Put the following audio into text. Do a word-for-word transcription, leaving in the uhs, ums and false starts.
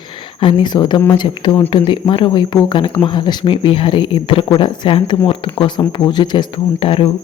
అని సోదమ్మ చెప్తూ ఉంటుంది. మరోవైపు కనక మహాలక్ష్మి, విహారీ ఇద్దరు కూడా శాంతి ముహూర్తం కోసం పూజ చేస్తూ ఉంటారు.